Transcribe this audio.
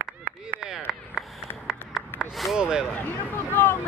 Be there. Nice goal, Layla. Beautiful goal,